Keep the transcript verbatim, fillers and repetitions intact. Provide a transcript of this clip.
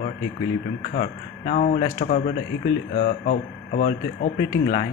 Equilibrium curve. Now let's talk about the equal uh, about the operating line.